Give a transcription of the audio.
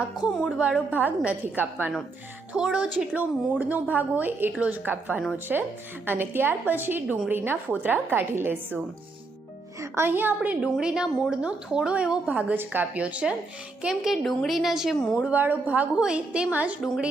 આખો મૂળવાળો ભાગ નથી કાપવાનો, થોડો જેટલો મૂળનો ભાગ હોય એટલો જ કાપવાનો છે. અને ત્યાર પછી ડુંગળીના ફોતરા કાઢી લેશું. અહીંયા આપણે ડુંગળીના મૂળનો થોડો એવો ભાગ જ કાપ્યો છે, કેમ કે ડુંગળીના જે મૂળવાળો ભાગ હોય તેમાં જ ડુંગળી.